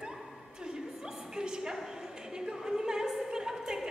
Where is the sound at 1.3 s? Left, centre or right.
Right.